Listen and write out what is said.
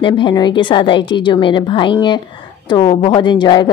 अपने बहनोई के साथ आई थी जो मेरे भाई हैं, तो बहुत इंजॉय।